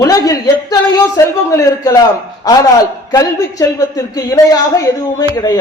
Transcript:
உலகில் எத்தனையோ செல்வங்கள் இருக்கலாம், ஆனால் கல்வி செல்வத்திற்கு இணையாக எதுவுமே கிடையாது.